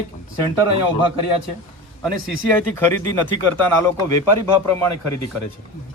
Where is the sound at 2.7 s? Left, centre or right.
Centre.